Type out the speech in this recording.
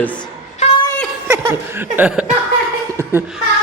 Hi.